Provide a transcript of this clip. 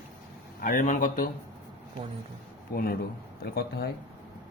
আর এর মান কত? 15। 15। তাহলে কত হয়?